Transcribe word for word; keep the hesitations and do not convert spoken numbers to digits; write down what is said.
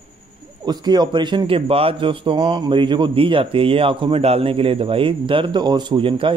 उसके ऑपरेशन के बाद दोस्तों मरीजों को दी जाती है ये आंखों में डालने के लिए दवाई, दर्द और सूजन का।